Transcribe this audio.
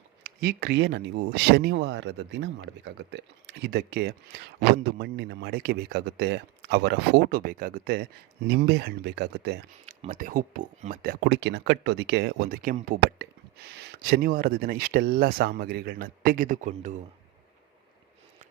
ಈ ಕ್ರಿಯೆನ ನೀವು ಶನಿವಾರದ ದಿನ ಮಾಡಬೇಕಾಗುತ್ತೆ. ಇದಕ್ಕೆ ಒಂದು ಮಣ್ಣಿನ ಮಡಕೆ ಬೇಕಾಗುತ್ತೆ, ಅವರ ಫೋಟೋ ಬೇಕಾಗುತ್ತೆ, ನಿಂಬೆಹಣ್ಣು ಬೇಕಾಗುತ್ತೆ, ಮತ್ತು ಉಪ್ಪು, ಮತ್ತು ಆ ಕುಡುಕಿನ ಕಟ್ಟೋದಕ್ಕೆ ಒಂದು ಕೆಂಪು ಬಟ್ಟೆ. ಶನಿವಾರದ ದಿನ ಇಷ್ಟೆಲ್ಲ ಸಾಮಗ್ರಿಗಳನ್ನ ತೆಗೆದುಕೊಂಡು.